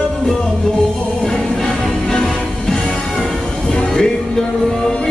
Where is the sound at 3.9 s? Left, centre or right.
Centre.